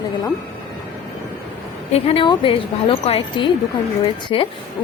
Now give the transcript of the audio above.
গেলাম। এখানেও বেশ ভালো কয়েকটি দোকান রয়েছে।